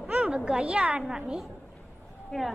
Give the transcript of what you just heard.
Bergaya anak ni. Ya.